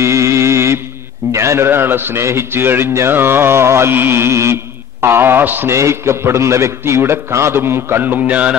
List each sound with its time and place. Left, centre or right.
0.0 s music: right
1.3 s a man's voice: right
5.7 s a man's voice: right